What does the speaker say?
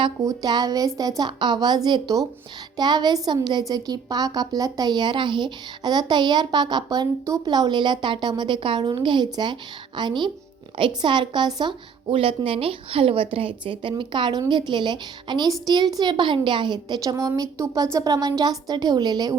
टाकू त्यावेळेस त्याचा आवाज येतो, त्यावेळेस समजायचं की पाक आपला तयार आहे. आता तयार पाक आपण तूप लावलेल्या ताटामध्ये काढून घ्यायचा आहे आणि एकसारखा असं उलटण्याने हलवत राहायचे. तर मी काढून घेतलेलं आहे आणि स्टीलचे भांडे आहेत त्याच्यामुळं मी तुपाचं प्रमाण जास्त ठेवलेलं आहे.